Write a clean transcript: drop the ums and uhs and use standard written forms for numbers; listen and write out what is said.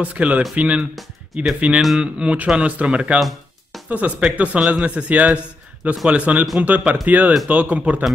Que lo definen y definen mucho a nuestro mercado. Estos aspectos son las necesidades, los cuales son el punto de partida de todo comportamiento.